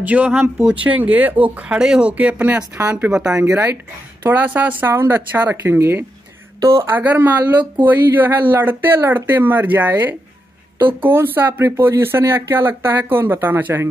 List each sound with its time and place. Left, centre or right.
0.0 s speech: centre
4.2 s speech: right
6.9 s speech: right